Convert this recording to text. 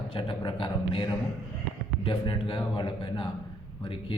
చట్ట ప్రకారం నేరము. డెఫినెట్గా వాళ్ళపైన మరి.